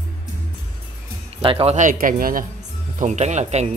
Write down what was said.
Đây các bạn thấy cành đó nha, thùng trắng là cành.